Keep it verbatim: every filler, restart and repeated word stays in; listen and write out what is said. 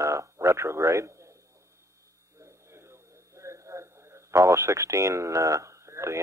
Uh, retrograde. Apollo sixteen, uh, at the